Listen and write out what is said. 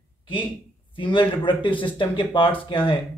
कि female reproductive system के parts क्या हैं।